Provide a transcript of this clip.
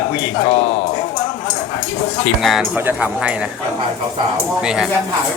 ก็ ทีมงานเขาจะทำให้นะ นี่ฮะ